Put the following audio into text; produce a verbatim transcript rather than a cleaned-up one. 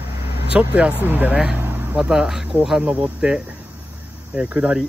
ちょっと休んでね、また後半登って、えー、下り。